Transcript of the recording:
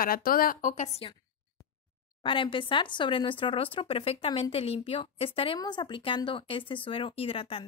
Para toda ocasión. Para empezar, sobre nuestro rostro perfectamente limpio, estaremos aplicando este suero hidratante.